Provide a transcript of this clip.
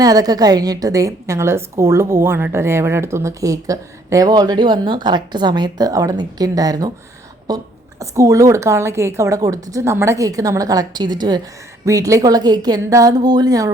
അതൊക്കെ കഴിഞ്ഞിട്ട് ദേ ഞങ്ങൾ സ്കൂളിൽ പോവാണ് കേട്ടോ. രേവയുടെ അടുത്തുനിന്ന് കേക്ക്, രേവ ഓൾറെഡി വന്ന് കറക്റ്റ് സമയത്ത് അവിടെ നിൽക്കുന്നുണ്ടായിരുന്നു. അപ്പം സ്കൂളിൽ കൊടുക്കാനുള്ള കേക്ക് അവിടെ കൊടുത്തിട്ട് നമ്മുടെ കേക്ക് നമ്മൾ കളക്ട് ചെയ്തിട്ട് വീട്ടിലേക്കുള്ള കേക്ക് എന്താണെന്ന് പോലും ഞങ്ങൾ